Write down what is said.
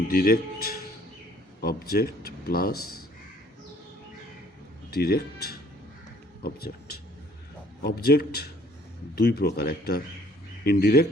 Direct object plus direct object. Object দুই প্রকার, একটা ইনডিরেক্ট।